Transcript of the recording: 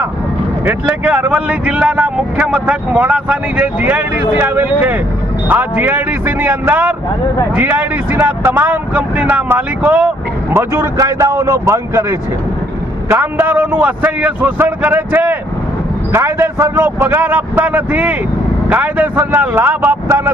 એટલે કે અરવલ્લી જિલ્લાના મુખ્ય મથક મોડાસાની જે જીઆઈડીસી આવેલ છે, આ જીઆઈડીસી ની અંદર જીઆઈડીસી ના તમામ કંપનીના માલિકો મજૂર કાયદાઓનો ભંગ કરે છે, કામદારોનું અસહ્ય શોષણ કરે છે, કાયદેસરનો પગાર આપતા નથી, કાયદેસરના લાભ આપતા નથી.